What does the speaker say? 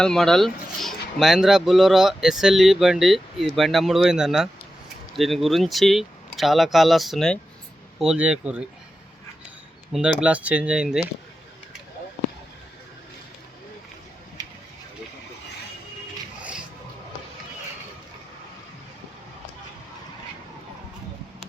Model Mahindra Bolero SLE బండి. ఇది బండి అమ్ముడు పోయిందన్న. దీని గురించి చాలా కాల్ వస్తున్నాయి, పోల్ చేయకూర్రి. ముందర గ్లాస్ చేంజ్ అయింది.